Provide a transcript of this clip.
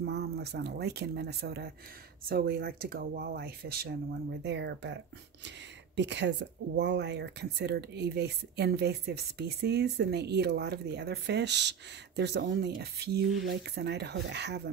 Mom lives on a lake in Minnesota, so we like to go walleye fishing when we're there. But because walleye are considered invasive species and they eat a lot of the other fish, there's only a few lakes in Idaho that have them.